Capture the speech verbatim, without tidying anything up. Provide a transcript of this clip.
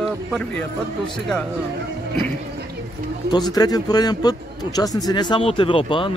Първия път до сега. Този третия пореден път участници не само от Европа, но